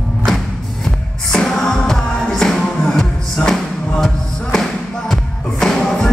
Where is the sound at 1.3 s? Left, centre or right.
Centre.